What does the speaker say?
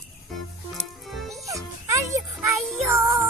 Iya, ayo, ayo.